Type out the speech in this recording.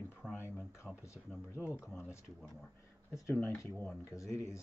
Prime and composite numbers. Oh, come on, let's do one more. Let's do 91 because it is.